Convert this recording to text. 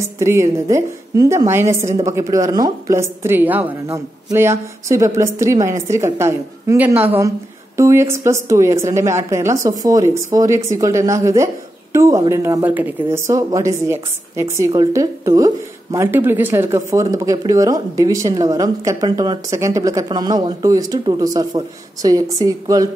Three இருந்தது. இந்த minus three இந்த பக்கம் எப்படி வரணும்? ப்ளஸ் த்ரீயாக வரணும் இல்லையா? ஸோ இப்போ plus three minus three cut ஆகும். இங்கே என்ன ஆகும்? Two x plus two x ரெண்டுமே ஆட் பண்ணிடலாம். So four x, four x equal to என்ன ஆகுது? டூ அப்படின்ற நம்பர் கிடைக்குது. So what is x? X equal to two. மல்டிப்ளிகேஷனில் இருக்க ஃபோர் இந்த பக்கம் எப்படி வரும்? டிவிஷனில் வரும். கட் பண்ணிட்டோம்னா, second table cut பண்ணோம்னா 1 2 is 2, 2 2 are 4. So x equal.